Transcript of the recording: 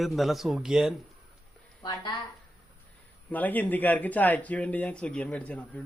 ഇന്നലെ സുഖിയൻ, ഇന്നലെ ഹിന്ദിക്കാർക്ക് ചായക്ക് വേണ്ടി ഞാൻ സുഖിയൻ മേടിച്ചാണ്. അപ്പൊ.